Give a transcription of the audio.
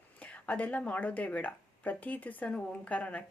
ಅದೆಲ್ಲ ಮಾಡೋದೇ ಬೇಡ. ಪ್ರತಿ ದಿವಸನೂ ಓಂಕಾರನ.